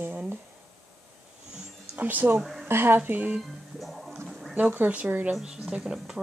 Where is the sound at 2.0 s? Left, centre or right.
Right.